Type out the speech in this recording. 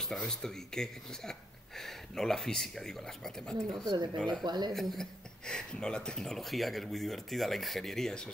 Esto y qué, o sea, no la física, digo, las matemáticas. No, pero depende de cuáles. No la tecnología, que es muy divertida, la ingeniería, eso.